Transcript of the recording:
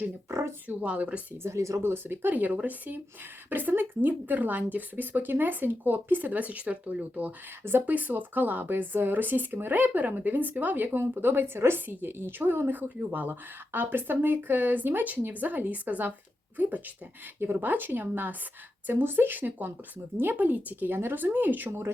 Працювали в Росії, взагалі зробили собі кар'єру в Росії. Представник Нідерландів собі спокійнесенько після 24 лютого записував колаби з російськими реперами, де він співав, як йому подобається Росія, і нічого його не хвилювало. А представник з Німеччини взагалі сказав: "Вибачте, Євробачення в нас це музичний конкурс, ми вне політики. Я не розумію, чому